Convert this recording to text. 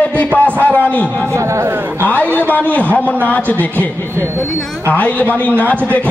बिपाशा रानी, आइल बानी हम नाच देखे, आइल बानी नाच देखे।